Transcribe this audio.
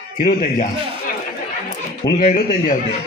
25ஆ? உனக்கு 25 ஆகுது.